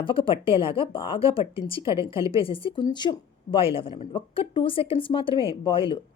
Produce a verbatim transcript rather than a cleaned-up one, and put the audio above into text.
రవ్వకు పట్టేలాగా బాగా పట్టించి కడి కలిపేసేసి కొంచెం బాయిల్ అవ్వనివ్వండి. ఒక్క టూ సెకండ్స్ మాత్రమే బాయిల్.